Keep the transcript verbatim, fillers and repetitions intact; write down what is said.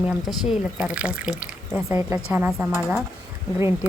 मी आमच्या शेळीला चारत असते. त्या साईडला छान असा माझा ग्रीन टी.